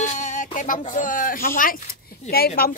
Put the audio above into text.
Cây bông không phải cây bông.